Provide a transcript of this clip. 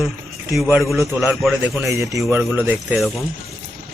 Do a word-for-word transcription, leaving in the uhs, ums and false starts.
টিউবারগুলো তোলার পরে দেখুন, এই যে টিউবারগুলো দেখতে এরকম।